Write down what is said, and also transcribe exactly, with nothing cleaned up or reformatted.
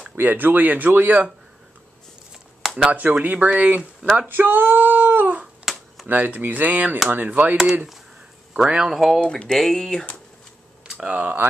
We had Julie and Julia, Nacho Libre, Nacho! Night at the Museum, The Uninvited, Groundhog Day, uh,